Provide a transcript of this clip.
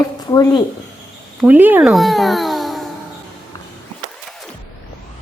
പുലി. പുലിയാണോ?